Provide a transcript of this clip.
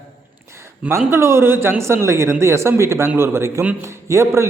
மங்களூரு ஜங்ஷனில் இருந்து SMVT Bangalore வரைக்கும் ஏப்ரல்